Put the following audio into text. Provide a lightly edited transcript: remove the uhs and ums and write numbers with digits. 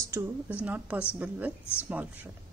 2 is not possible with small fry.